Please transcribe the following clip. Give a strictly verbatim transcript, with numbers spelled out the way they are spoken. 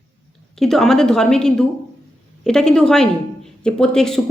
কিন্তু আমাদের ধর্মে কিন্তু এটা কিন্তু হয়নি যে প্রত্যেক শুক্র।